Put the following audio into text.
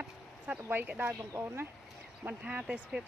សត្វអ្វីក៏ដោយបងប្អូនណាមិនថាទេសភាព។